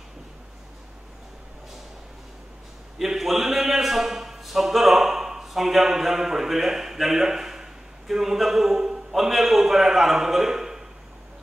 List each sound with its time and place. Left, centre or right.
3.0 s speech: centre